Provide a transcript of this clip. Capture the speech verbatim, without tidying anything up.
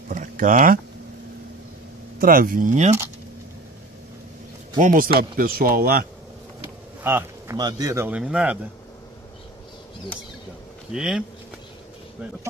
Pra cá. Travinha. Vou mostrar pro pessoal lá a madeira laminada. Desligar aqui.